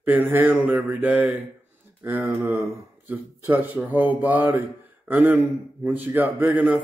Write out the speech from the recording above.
being handled every day, and just touched her whole body. And then when she got big enough